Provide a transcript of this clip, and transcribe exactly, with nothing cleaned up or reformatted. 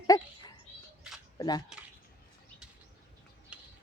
พุ่นน่ะ